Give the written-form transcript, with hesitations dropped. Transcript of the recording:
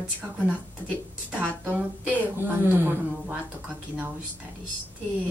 近くなってきたと思って、他のところもバーッと書き直したりして。